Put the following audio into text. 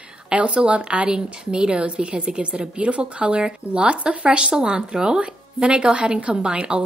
I also love adding tomatoes because it gives it a beautiful color, lots of fresh cilantro. Then I go ahead and combine all